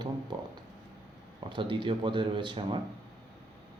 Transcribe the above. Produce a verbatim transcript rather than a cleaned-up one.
পদ, অর্থাৎ দ্বিতীয় পদে রয়েছে আমার।